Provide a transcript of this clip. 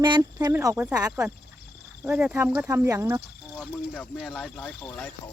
แมนให้มันออกภาษาก่อน ก็จะทำก็ทำอย่างเนาะ เพราะว่ามึงแบบแม่หลายหลายเขาหลายเขา